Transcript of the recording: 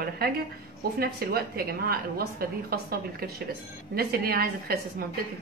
ولا حاجة. وفي نفس الوقت يا جماعة الوصفة دي خاصة بالكرش بس، الناس اللي هي عايزه تخسس منطقة.